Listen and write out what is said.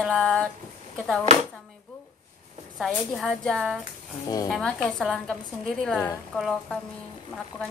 Setelah ketahuan sama ibu, saya dihajar. Emang kesalahan kami sendiri lah kalau kami melakukan.